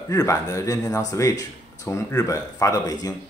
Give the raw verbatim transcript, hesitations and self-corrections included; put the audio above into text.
日版的任天堂 Switch 从日本发到北京。